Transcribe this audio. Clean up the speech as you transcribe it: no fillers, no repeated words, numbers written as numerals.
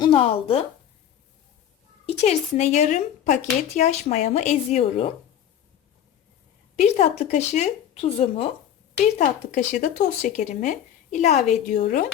Un aldım. İçerisine yarım paket yaş mayamı eziyorum. Bir tatlı kaşığı tuzumu, bir tatlı kaşığı da toz şekerimi ilave ediyorum.